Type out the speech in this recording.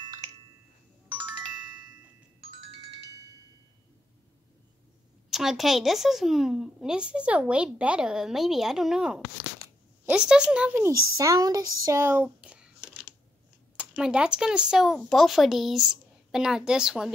Okay, this is a way better. Maybe, I don't know. This doesn't have any sound, so my dad's gonna sell both of these, but not this one.